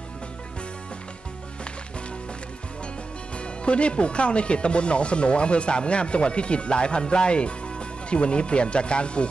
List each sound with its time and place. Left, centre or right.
3.3 s speech: left